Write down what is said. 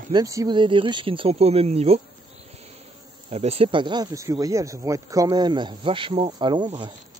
Même si vous avez des ruches qui ne sont pas au même niveau, eh ben c'est pas grave, parce que vous voyez, elles vont être quand même vachement à l'ombre.